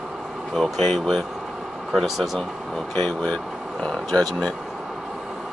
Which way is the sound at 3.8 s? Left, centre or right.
Centre.